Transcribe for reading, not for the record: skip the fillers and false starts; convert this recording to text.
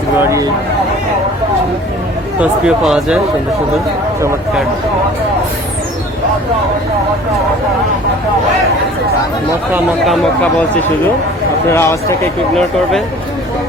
ঘড়ি, তসবিও পাওয়া যায়, সুন্দর সুন্দর চমৎকার। মক্কা মক্কা মক্কা বলছে শুধু, আপনারা আওয়াজটাকে একটু ইগনোর করবেন।